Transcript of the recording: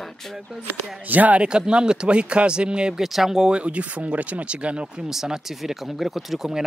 Urakoze cyane. Ya, reka namwe tubahe ikaze mwebwe cyangwa wowe ugifungura kino kiganiro kuri Musana TV. Reka nkubwire ko turi kumwe.